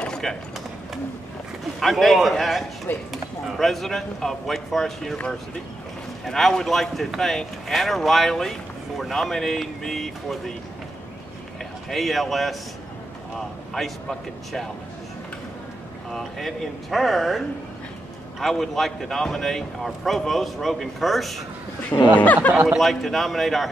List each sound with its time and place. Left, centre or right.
0.0 s mechanisms: centre
1.8 s speech: centre
6.2 s speech: centre
11.9 s speech: centre
16.1 s speech: centre
18.4 s speech: centre
21.9 s speech: left
22.8 s speech: centre